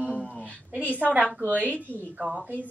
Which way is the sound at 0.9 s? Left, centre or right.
Right.